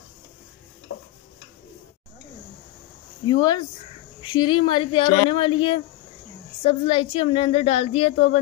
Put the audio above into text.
Viewers, शीरी हमारी तैयार होने वाली है। सब्ज़ इलायची हमने अंदर डाल दी है, तो अब।